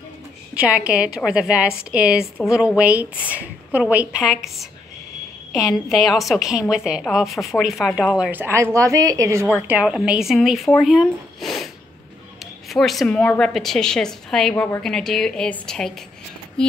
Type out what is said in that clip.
jacket or the vest is little weights, little weight packs, and they also came with it, all for $45. I love it. It has worked out amazingly for him. For some more repetitious play, what we're going to do is take